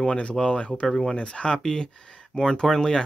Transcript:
Everyone is well. I hope everyone is happy. More importantly, I